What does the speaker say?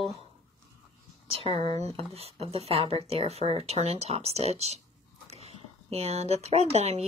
Turn of the fabric there for turn and topstitch. And the thread that I'm